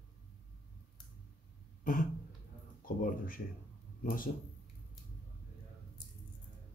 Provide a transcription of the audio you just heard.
Aha. Kopardım şeyi. Nasıl?